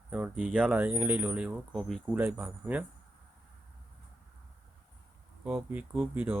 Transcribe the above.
ကျွန်တော်ဒီရလာတဲ့အင်္ဂလိပ်လိုလေးကို copy ကူးလိုက်ပါမယ်ခင်ဗျာ။ Copy ကူးပြီးတော့။